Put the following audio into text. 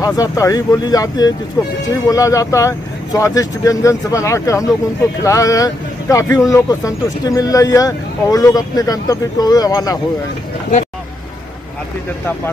भाषा तही बोली जाती है, जिसको खिचड़ी बोला जाता है। स्वादिष्ट व्यंजन से बनाकर हम लोग उनको खिलाए हैं। काफ़ी उन लोग को संतुष्टि मिल रही है और वो लोग अपने गंतव्य को रवाना हो रहे हैं। भारतीय जनता पार्टी।